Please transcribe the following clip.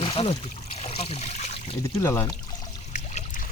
এটা তুলে লাইন।